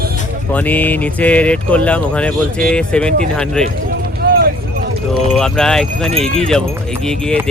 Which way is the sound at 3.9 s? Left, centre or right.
Right.